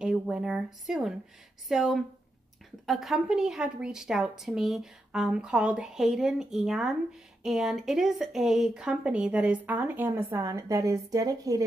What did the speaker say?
A winner soon. So a company had reached out to me called HadinEEon, and it is a company that is on Amazon that is dedicated